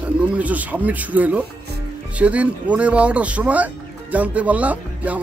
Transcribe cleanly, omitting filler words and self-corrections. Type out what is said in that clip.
Nomination submit শুরু হলো, সেদিন 11:45টার সময় জানতে পারলাম যে।